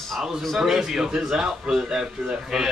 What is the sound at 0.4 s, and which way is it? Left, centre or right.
Speech, centre.